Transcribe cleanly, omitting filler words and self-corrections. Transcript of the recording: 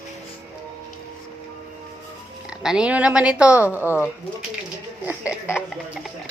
Kanino naman ito? Oh.